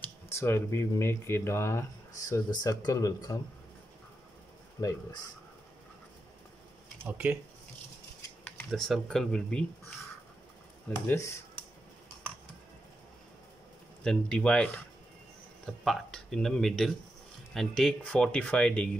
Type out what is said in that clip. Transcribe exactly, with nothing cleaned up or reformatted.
So I'll be make it on, so the circle will come like this. Okay, the circle will be like this. Then divide the part in the middle and take forty-five degree.